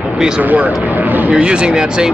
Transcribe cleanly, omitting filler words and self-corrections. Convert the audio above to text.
Piece of work. You're using that same